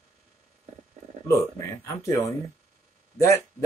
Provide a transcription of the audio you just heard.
Look, man, I'm telling you, that